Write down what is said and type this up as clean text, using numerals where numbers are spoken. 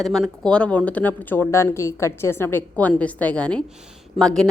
అది మనకు కూర వండుతున్నప్పుడు చూడడానికి కట్ చేసినప్పుడు ఎక్కువ అనిపిస్తాయి, కానీ మగ్గిన.